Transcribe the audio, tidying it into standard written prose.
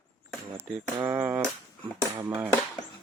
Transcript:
สวัสดีครับตามมา